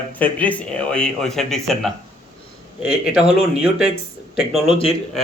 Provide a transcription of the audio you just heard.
Fabrics ওই ফেব্রিক্সের না, এটা হলো নিওটেক্স টেকনোলজির।